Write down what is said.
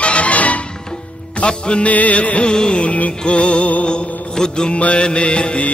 अपने खून को खुद मैंने।